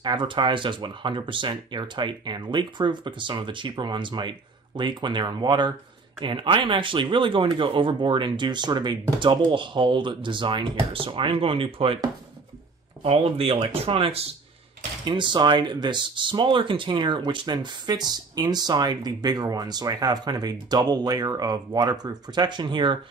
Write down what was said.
Advertised as 100% airtight and leakproof because some of the cheaper ones might leak when they're in water. And I am actually really going to go overboard and do sort of a double-hulled design here. So I am going to put all of the electronics inside this smaller container, which then fits inside the bigger one. So I have kind of a double layer of waterproof protection here.